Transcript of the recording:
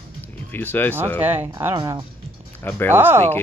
If you say so. Okay, I don't know. I barely speak